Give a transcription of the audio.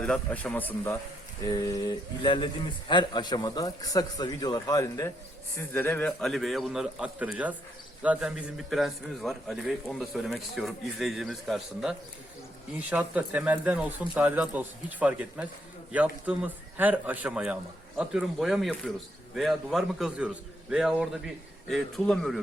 Tadilat aşamasında ilerlediğimiz her aşamada kısa kısa videolar halinde sizlere ve Ali Bey'e bunları aktaracağız. Zaten bizim bir prensibimiz var Ali Bey, onu da söylemek istiyorum izleyicimiz karşısında. İnşaatta temelden olsun tadilat olsun hiç fark etmez. Yaptığımız her aşamaya ama atıyorum boya mı yapıyoruz veya duvar mı kazıyoruz veya orada bir tuğla mı örüyoruz?